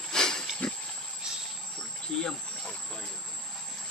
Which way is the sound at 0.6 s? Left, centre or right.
Left.